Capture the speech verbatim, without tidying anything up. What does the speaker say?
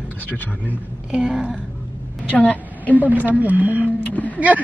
Stretch her leg. Yeah. Jonga iimpondo zam ngemuncu.